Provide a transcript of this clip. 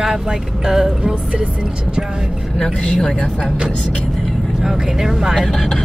Drive like a real citizen should drive. No, because you only got 5 minutes to get there. Okay, never mind.